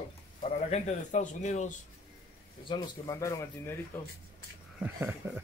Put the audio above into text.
Para la gente de Estados Unidos, que son los que mandaron el dinerito.